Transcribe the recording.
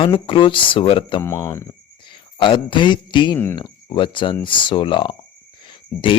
अनुकृत सुवर्तमान, अध्याय 3, वचन 16।